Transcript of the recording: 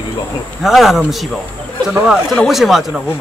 ပါဘူး။ အဲ့ဒါတော့မရှိပါဘူး။ကျွန်တော်ဝတ်ချင်မှကျွန်တော်ဝတ်။